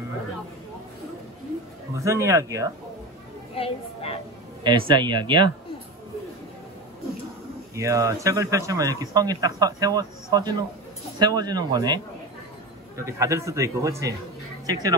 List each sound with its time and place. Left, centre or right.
2.0 s speech: centre
3.5 s a woman's voice: centre
4.6 s speech: centre
7.7 s speech: centre